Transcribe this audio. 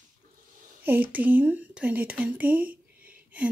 18, 2020.